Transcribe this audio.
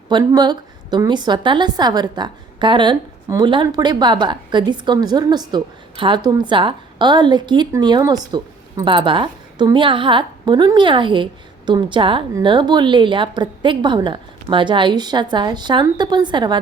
पण मग तुम्ही स्वतःला सावरता, कारण मुलांपुढे बाबा कधीच कमजोर नसतो. हा तुमचा अलिखित नियम असतो. बाबा, तुम्ही आहात म्हणून मी आहे. तुमच्या न बोललेल्या प्रत्येक भावना माझ्या आयुष्याचा शांत पण सर्वात.